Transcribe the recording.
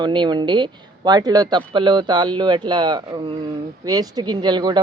అవనివ్వండి, వాటిలో తప్పలు తాళ్ళు అట్లా వేస్ట్ గింజలు కూడా.